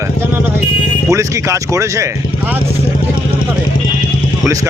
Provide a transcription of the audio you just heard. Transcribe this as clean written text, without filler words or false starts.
জানানো হয়েছে। পুলিশ কি কাজ করেছে? কাজ ঠিক মতন করে। পুলিশ।